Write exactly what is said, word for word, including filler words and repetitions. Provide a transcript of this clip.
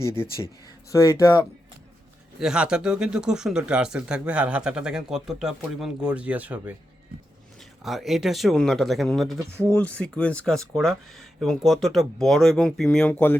দিয়ে দিচ্ছি। সো এটা এই হাতাতেও কিন্তু খুব সুন্দর টার্সেল থাকবে। আর হাতাটা দেখেন কতটা পরিমাণ গর্জিয়াস হবে। আর এটা হচ্ছে ওড়নাটা দেখেন, ওড়নাটাতে ফুল সিকোয়েন্স কাজ করা এবং কতটা বড় এবং প্রিমিয়াম কোয়ালিটি।